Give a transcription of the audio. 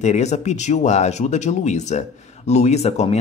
Teresa pediu a ajuda de Luísa. Luísa comenta.